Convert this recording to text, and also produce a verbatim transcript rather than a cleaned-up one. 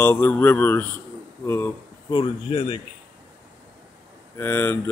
The river's uh, photogenic, and.